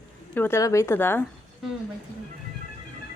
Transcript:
ಇವತ್ತೆಲ್ಲ ಬೈತದಾ? ಹ್ಞೂ, ಬೈತದೆ.